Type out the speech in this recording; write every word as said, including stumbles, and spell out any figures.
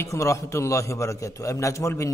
Rahmatullahi wa barakatuh. I'm Najmul bin.